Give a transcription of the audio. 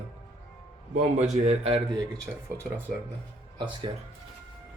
Bombacı er diye geçer fotoğraflarda. Asker.